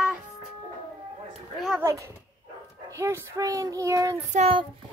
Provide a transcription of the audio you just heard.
We have like hairspray in here and stuff.